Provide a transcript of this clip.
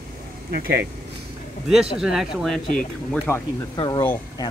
Okay, this is an actual antique, and we're talking the Thurrell